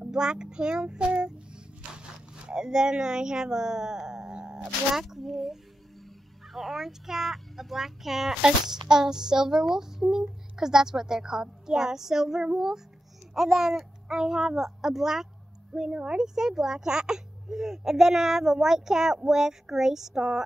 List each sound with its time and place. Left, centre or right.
0.1 s speech: centre
5.0 s a child's voice: centre
15.7 s speech: right